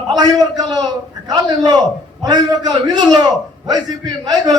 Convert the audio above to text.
బలహీన వర్గాల కాలనీల్లో, బలహీన వర్గాల వీధుల్లో వైసీపీ నాయకులు.